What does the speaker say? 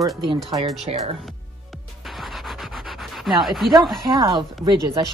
The entire chair. Now, if you don't have ridges, I